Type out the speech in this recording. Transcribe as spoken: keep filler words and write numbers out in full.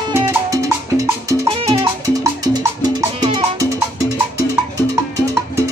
(no speech)